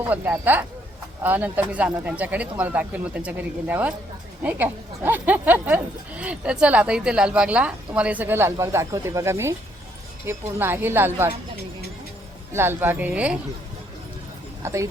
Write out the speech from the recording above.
बोलले आता. नंतर मी जाणार त्यांच्याकडे, तुम्हाला दाखवेल मग त्यांच्या घरी गेल्यावर, नाही काय? तर चला, आता इथे लालबागला तुम्हाला हे सगळं लालबाग दाखवते. बघा मी, हे पूर्ण आहे लालबाग, लालबाग आहे हे. आता.